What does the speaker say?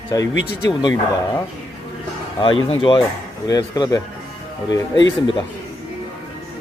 자, 이 위찌찌 운동입니다. 아, 인상 좋아요. 우리 헬스클럽의 우리 에이스입니다.